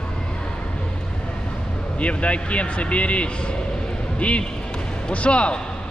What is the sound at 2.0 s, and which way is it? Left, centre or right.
Speech, left.